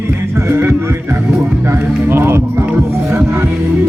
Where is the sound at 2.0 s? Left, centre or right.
Right.